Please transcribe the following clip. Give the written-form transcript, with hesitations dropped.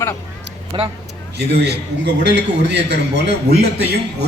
இது உங்க உடலுக்கு உறுதியை தரும் போல உள்ளத்தையும்.